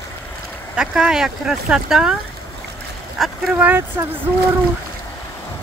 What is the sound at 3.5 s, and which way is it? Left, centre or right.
Speech, centre.